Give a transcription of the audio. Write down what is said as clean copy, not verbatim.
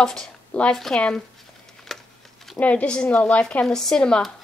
LifeCam. No, this isn't a LifeCam, the cinema.